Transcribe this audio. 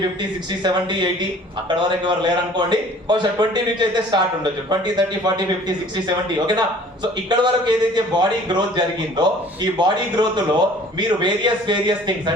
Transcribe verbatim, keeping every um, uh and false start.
Fifty sixty seventy eighty అక్కడ వరకు ఎవరు లేరనుకోండి బహుశా ట్వంటీ నుంచి అయితే స్టార్ట్ ఉండొచ్చు twenty thirty forty fifty sixty seventy ఓకేనా సో ఇక్కడ వరకు ఏదైతే బాడీ గ్రోత్ జరిగిందో ఈ బాడీ గ్రోత్ లో మీరు various various things.